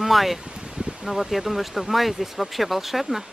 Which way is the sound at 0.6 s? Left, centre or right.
Right.